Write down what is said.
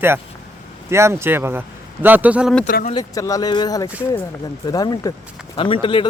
ते आमचे आहे बघा. जातो झाला मित्रांनो, लेक्चरला लय वेळ झाला. किती वेळ झाला त्यांचं? 10 मिनटं, 10 मिनटं लेट.